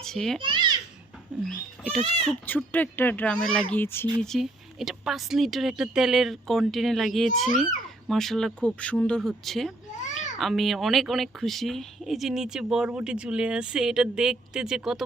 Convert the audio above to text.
এটা খুব ছোট্ট একটা ড্রামে লাগিয়েছি। এই যে এটা 5 লিটার একটা তেলের কন্টেনে লাগিয়েছি। মাশাআল্লাহ খুব সুন্দর হচ্ছে। আমি অনেক অনেক খুশি। এই যে নিচে বরবটি ঝুলে আছে, এটা দেখতে যে কত।